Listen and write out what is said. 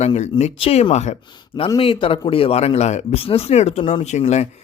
நிச்சயமாக நன்மையை தரக்கூடிய வாரங்களாக. பிஸ்னஸ்னு எடுத்தோம்னு வச்சுங்களேன்.